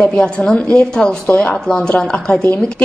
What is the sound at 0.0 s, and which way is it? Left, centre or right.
A woman's voice, centre.